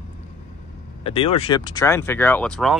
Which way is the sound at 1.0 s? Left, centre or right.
Centre.